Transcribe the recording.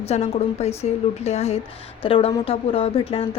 जणांकडून पैसे लुटले आहेत. तर एवढा मोठा पुरावा भेटल्यानंतर.